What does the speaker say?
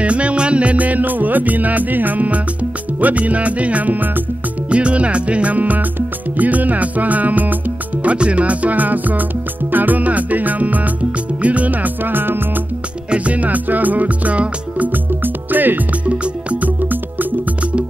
Na-eme nwanne n'elu ụwa, obi na-adị ha mma, obi na-adị ha mma, iru na-adị ha mma, iru na-asọ ha amụ, ọchị na-asọ ha asọ, arụ na-adị ha mma, iru na-asọ ha amụ, ezi na-achọ ha ụchọ. Chei!